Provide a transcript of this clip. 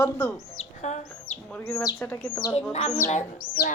বন্ধু? হ্যাঁ। মুরগির বাচ্চাটা কি তোমার বন্ধু? এর নাম রাখলাম।